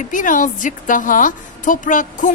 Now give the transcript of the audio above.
Birazcık daha toprak, kum.